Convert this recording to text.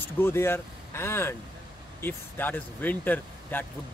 Go there, and if that is winter, that would